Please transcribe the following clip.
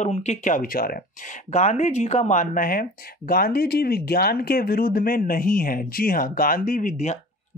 उनके क्या विचार हैं। गांधी जी का मानना है, गांधी जी विज्ञान के विरुद्ध में नहीं है। जी हाँ, गांधी